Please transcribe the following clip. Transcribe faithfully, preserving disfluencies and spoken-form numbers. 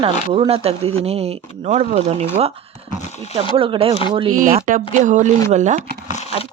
ನಾನು ಪೂರ್ಣ ತೆಗ್ದಿದ್ದೀನಿ, ನೋಡ್ಬೋದು ನೀವು. ಈ ಟಬ್ ಒಳಗಡೆ ಹೋಲಿಲ್ಲ, ಈ ಟಬ್ಗೆ ಹೋಲಿಲ್ವಲ್ಲ. ಅದಕ್ಕೆ.